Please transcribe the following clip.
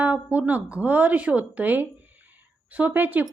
पूर्ण घर शोधतोय. सोफ्याची.